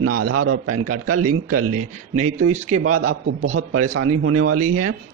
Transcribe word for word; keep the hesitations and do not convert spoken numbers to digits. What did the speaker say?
अपना आधार और pan card का लिंक कर लें, नहीं तो इसके बाद आपको बहुत परेशानी होने वाली है।